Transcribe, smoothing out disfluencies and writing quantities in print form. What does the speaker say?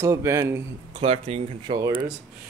Also been collecting controllers.